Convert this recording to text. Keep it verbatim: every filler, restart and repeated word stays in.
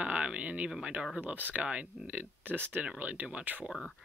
I mean, and even my daughter who loves Sky, it just didn't really do much for her.